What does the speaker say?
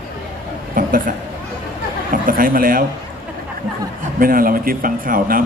ปักตะไคร้ ปักตะไคร้มาแล้ว โอ้โหไม่น่าเราเมื่อกี้ฟังข่าวน้ำ